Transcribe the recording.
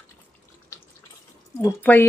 30.